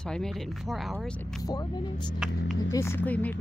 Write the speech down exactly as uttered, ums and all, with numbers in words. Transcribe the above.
So I made it in four hours and four minutes. I basically made